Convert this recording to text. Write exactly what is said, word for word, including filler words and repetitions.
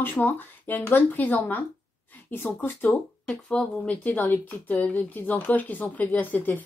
Franchement, il y a une bonne prise en main. Ils sont costauds. Chaque fois, vous mettez dans les petites, les petites encoches qui sont prévues à cet effet.